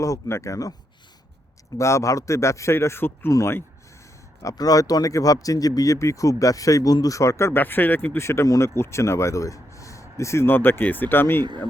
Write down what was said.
হোক না কেন, বা ভারতের ব্যবসায়ীরা শত্রু নয়। আপনারা হয়তো অনেকে ভাবছেন যে বিজেপি খুব ব্যবসায়ী বন্ধু সরকার, ব্যবসায়ীরা কিন্তু সেটা মনে করছে না। By the way, this is not the case. এটা আমি